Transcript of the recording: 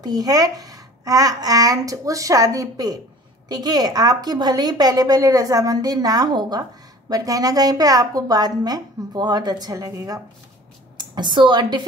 है एंड उस शादी पे, ठीक है, आपकी भले ही पहले पहले रजामंदी ना होगा, बट कहीं ना कहीं पे आपको बाद में बहुत अच्छा लगेगा। सो।